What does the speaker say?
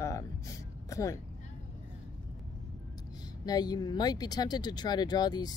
point. Now you might be tempted to try to draw these